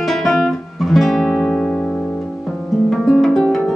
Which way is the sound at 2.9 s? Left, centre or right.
Centre.